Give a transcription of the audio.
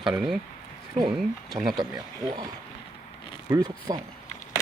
가르는 새로운 장난감이에요. 우와, 물속성.